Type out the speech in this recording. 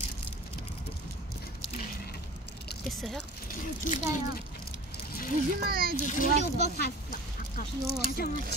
어땠어요? 좋아요. 보기만 해도 좋았어. 우리 오빠 봤어. 아까. 귀여웠어.